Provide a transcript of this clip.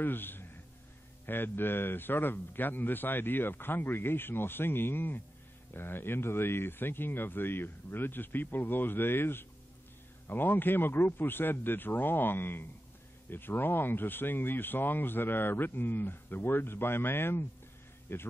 Had sort of gotten this idea of congregational singing into the thinking of the religious people of those days. Along came a group who said it's wrong. It's wrong to sing these songs that are written, the words by man. It's